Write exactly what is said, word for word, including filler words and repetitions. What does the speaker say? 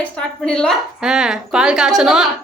Start பண்ணிடலாம். ஆ, பால் காய்ச்சணும்.